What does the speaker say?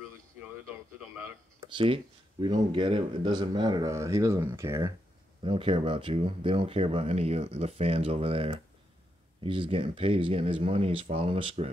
Really, you know, it don't matter. See, we don't get it. It doesn't matter to us. He doesn't care. They don't care about you. They don't care about any of the fans over there. He's just getting paid. He's getting his money. He's following a script.